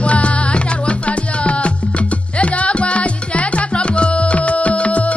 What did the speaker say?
Wa, a cha ru ọfa riọ. Eja ọgua, Theatre Club o.